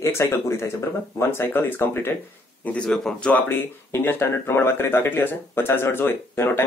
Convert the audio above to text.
એક સાયકલ પૂરી થાય છે, બરાબર? One cycle is completed in this waveform. જો આપણી ઇન્ડિયન સ્ટાન્ડર્ડ પ્રમાણે વાત કરીએ તો આ કેટલી હશે? 50 હર્ટ્ઝ હોય તો એનો ટાઈમ.